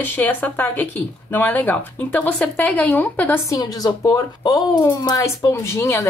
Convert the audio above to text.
Deixei essa tag aqui, não é legal. Então você pega aí um pedacinho de isopor ou uma esponjinha.